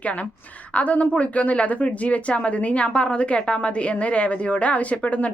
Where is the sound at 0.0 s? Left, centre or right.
Left.